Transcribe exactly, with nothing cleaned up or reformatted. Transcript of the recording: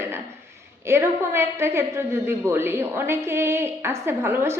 না। এরকম একটা ক্ষেত্র যদি বলি, অনেকেই আছে ভালোবাসা।